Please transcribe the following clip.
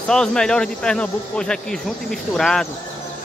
Só os melhores de Pernambuco hoje aqui junto e misturado.